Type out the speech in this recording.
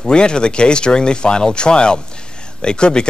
Re-enter the case during the final trial. They could become